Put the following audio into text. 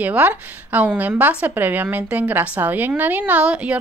Llevar a un envase previamente engrasado y enharinado y.